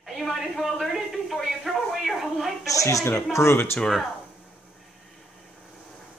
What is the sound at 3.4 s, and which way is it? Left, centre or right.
Speech, left.